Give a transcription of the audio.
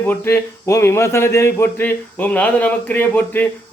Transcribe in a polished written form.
போற்றி. ஓம் இமாசல தேவி போற்றி. ஓம் நாத நமக்கிரியை போற்றி.